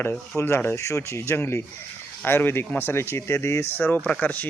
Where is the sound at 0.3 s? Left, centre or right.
Left.